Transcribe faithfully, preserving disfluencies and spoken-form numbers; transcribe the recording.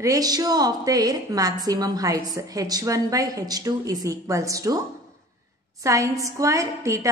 Ratio of their maximum heights h one by h two is equals to sine square theta.